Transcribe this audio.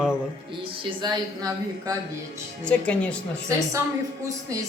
І исчезають на віка вічні. Це, звісно, що. Це самий вкусний.